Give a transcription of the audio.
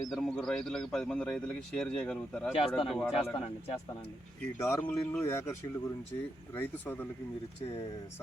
ఇద్దరు ముగ్గురు రైతులకి, 10 మంది రైతులకి షేర్ చేయగలుగుతారా? చేస్తానండి, చేస్తానండి, చేస్తానండి. ఈ డార్ములిన్ ఏకర్ షీల్డ్ గురించి రైతు సోదరులకి మీరు ఇచ్చే